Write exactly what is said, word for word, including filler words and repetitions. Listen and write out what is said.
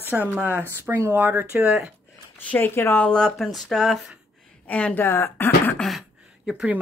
Some uh, spring water to it. Shake it all up and stuff. And uh, you're pretty much